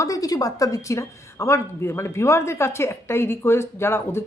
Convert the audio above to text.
আমাদের কিছু বার্তা দিচ্ছি না, আমার মানে ভিউয়ারদের কাছে একটাই রিকোয়েস্ট, যারা ওদের।